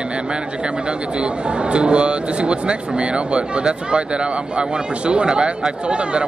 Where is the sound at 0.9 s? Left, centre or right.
Right.